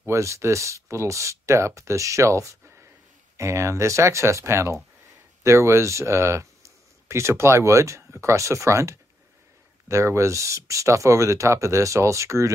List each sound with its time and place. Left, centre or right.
0.0 s speech: right